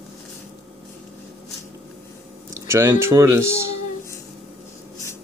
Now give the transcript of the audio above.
Giant tortoise.